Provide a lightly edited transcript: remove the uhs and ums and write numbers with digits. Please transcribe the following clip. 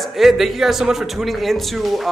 Thank you guys so much for tuning into